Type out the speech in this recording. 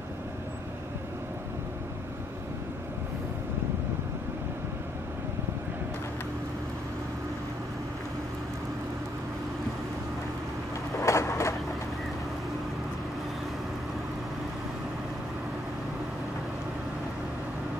(no speech)